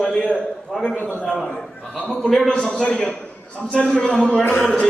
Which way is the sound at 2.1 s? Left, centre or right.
Centre.